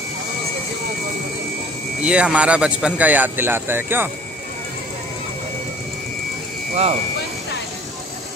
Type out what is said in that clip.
ये हमारा बचपन का याद दिलाता है, क्यों? वाह।